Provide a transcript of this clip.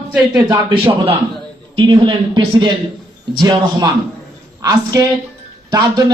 সবচাইতে যার বেশি অবদান তিনি হলেন প্রেসিডেন্ট জিয়াউর রহমান। আজকে তার জন্য।